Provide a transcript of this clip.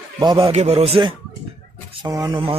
बाबा के भरोसे सामान वामान।